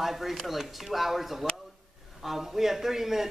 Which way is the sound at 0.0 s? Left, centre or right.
Centre.